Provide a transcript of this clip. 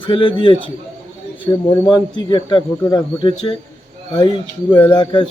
ফেলে দিয়েছে। সে মর্মান্তিক একটা ঘটনা ঘটেছে। তাই পুরো এলাকায়।